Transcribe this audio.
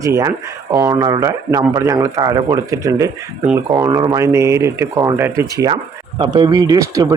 ചെയ്യാൻ ഓണറുടെ നമ്പർ ഞങ്ങൾ താഴെ കൊടുത്തിട്ടുണ്ട്. നിങ്ങൾക്ക് ഓണറുമായി നേരിട്ട് കോൺടാക്റ്റ് ചെയ്യാം. അപ്പോൾ ഈ വീഡിയോ ഇഷ്ടപ്പെട്ടു.